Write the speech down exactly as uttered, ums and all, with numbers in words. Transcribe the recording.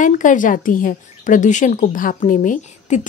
कर जाती हैं। प्रदूषण को भापने में।